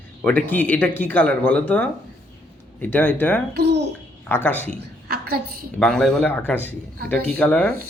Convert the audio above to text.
ওটা কি, এটা কি কালার বলো তো? এটা এটা ব্লু। আকাশি। আকাশি। বাংলায় বলে আকাশি। এটা কি কালার?